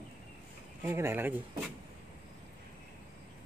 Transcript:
Cái này là cái gì?